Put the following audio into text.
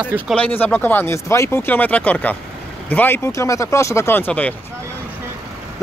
Już kolejny zablokowany, jest 2,5 km korka. 2,5 km, proszę do końca dojechać.